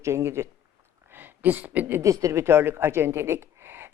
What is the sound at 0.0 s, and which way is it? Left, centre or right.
Speech, right.